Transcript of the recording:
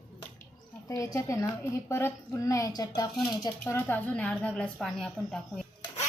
आता याच्यात आहे ना, हे परत पुन्हा याच्यात टाकून याच्यात परत अजून अर्धा ग्लास पाणी आपण टाकूया.